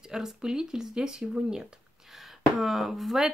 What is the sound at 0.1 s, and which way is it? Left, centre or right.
Speech, centre.